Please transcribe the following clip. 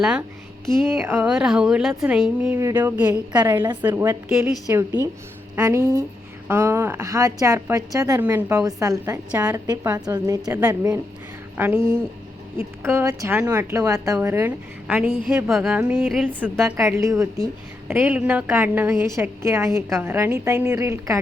की राहवलंच नाही. मी व्हिडिओ करायला सुरुवात केली शेवटी. आणि हा 4-5च्या दरम्यान पाऊस आलता, 4 ते 5 वाजण्याच्या दरम्यान. आणि इतकं छान वाटलं वातावरण. आणि हे बघा, मी रीलसुद्धा काढली होती. रील न काढणं हे शक्य आहे का? राणीताईंनी रील काढ.